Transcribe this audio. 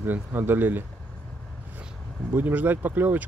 Блин, одолели. Будем ждать поклевочку.